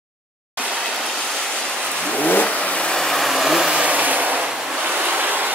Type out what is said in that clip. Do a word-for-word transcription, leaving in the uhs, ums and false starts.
(no speech)